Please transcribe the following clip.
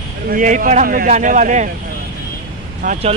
यहीं पर हम लोग जाने वाले हैं। हाँ चलो।